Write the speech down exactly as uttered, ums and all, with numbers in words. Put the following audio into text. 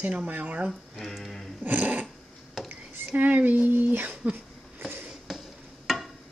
On my arm. Mm. Sorry.